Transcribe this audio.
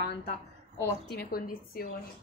Ottime condizioni.